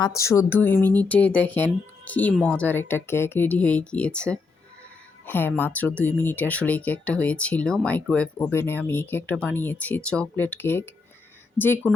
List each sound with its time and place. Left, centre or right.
0.0 s speech: centre